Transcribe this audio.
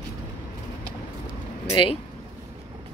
Vem.